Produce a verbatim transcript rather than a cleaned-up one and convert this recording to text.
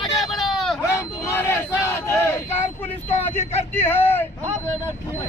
आगे बढ़ो, हम तुम्हारे साथ हैं। सरकार पुलिस को आगे करती है।